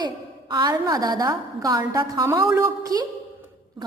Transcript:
আর না দাদা, গানটা থামাও লক্ষ্মী।